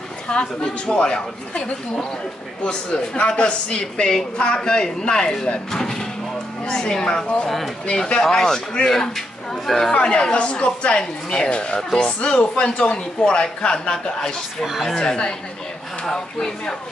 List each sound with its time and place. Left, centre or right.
0.3 s a man's voice: left
7.4 s speech: centre
8.0 s a man's voice: centre